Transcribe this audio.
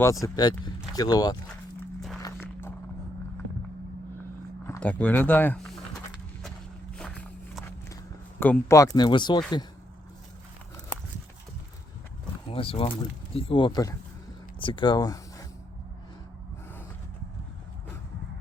25 кВт. Так виглядає. Компактний, високий. Ось вам і Opel. Цікаво.